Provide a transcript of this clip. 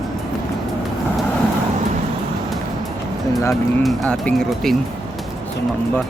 Ito yung laging ating routine, sumamba.